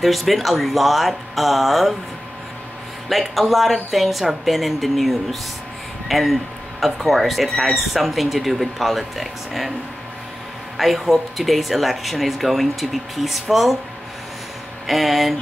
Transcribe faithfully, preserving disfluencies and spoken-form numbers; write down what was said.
There's been a lot of, like, a lot of things have been in the news. And of course, it had something to do with politics. And I hope today's election is going to be peaceful. And